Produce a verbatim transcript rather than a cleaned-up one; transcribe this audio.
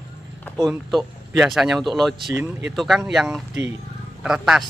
Untuk biasanya untuk login itu kan yang diretas.